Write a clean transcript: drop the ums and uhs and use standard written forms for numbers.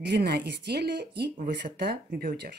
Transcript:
Длина изделия и высота бедер.